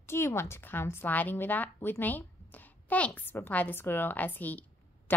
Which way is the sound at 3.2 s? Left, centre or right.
Left.